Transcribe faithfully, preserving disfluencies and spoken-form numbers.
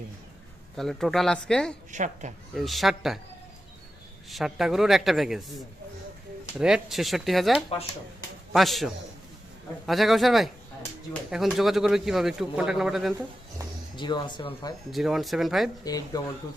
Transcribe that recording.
তাহলে টোটাল আজকে সাতটা। এই ষাটটা ষাটটা গরুর একটা প্যাকেজ, রেট ছেষট্টি হাজার পাঁচশো। পাঁচশো। আচ্ছা কাউসার ভাই, হ্যাঁ জি ভাই। এখন যোগাযোগ করবে কীভাবে, একটু কন্ট্যাক্ট নাম্বারটা দেন তো। Zero one seven five zero one seven five eight double two.